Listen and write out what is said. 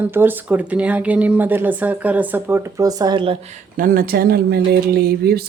ತೋರಿಸ್ಕೊಡ್ತೀನಿ. ಹಾಗೆ ನಿಮ್ಮದೆಲ್ಲ ಸಹಕಾರ, ಸಪೋರ್ಟ್, ಪ್ರೋತ್ಸಾಹ ಎಲ್ಲ ನನ್ನ ಚಾನಲ್ ಮೇಲೆ ಇರಲಿ. ವ್ಯೂಸ್.